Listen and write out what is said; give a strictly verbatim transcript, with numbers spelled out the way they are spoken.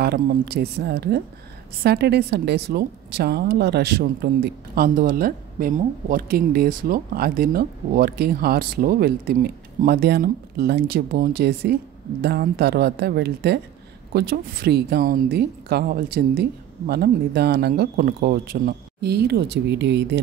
ప్రారంభం చేసినారు. సాటర్డే సండేస్లో చాలా రష్ ఉంటుంది. అందువల్ల మేము వర్కింగ్ డేస్లో అదిను వర్కింగ్ హార్స్లో వెళ్తాము. మధ్యాహ్నం లంచ్ భోంచేసి దాని తర్వాత వెళ్తే కొంచెం ఫ్రీగా ఉంది, కావాల్సింది మనం నిదానంగా కొనుక్కోవచ్చును. ఈరోజు వీడియో ఇదే.